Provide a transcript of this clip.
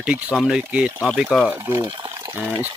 ठीक सामने के तांबे का जो इस।